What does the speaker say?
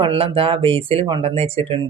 വെള്ളം ഇതാ ബേസിൽ കൊണ്ടുവന്ന് വെച്ചിട്ടുണ്ട്.